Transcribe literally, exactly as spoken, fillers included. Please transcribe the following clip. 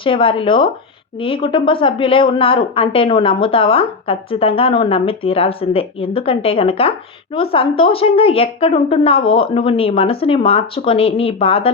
వారిలో నీ కుటుంబ సభ్యులే ఉన్నారు అంటే నువ్వు నమ్ముతావా? ఖచ్చితంగా నువ్వు నమ్మి తీరాల్సిందే. ఎందుకంటే కనుక నువ్వు సంతోషంగా ఎక్కడుంటున్నావో నువ్వు నీ మనసుని మార్చుకొని నీ బాధ.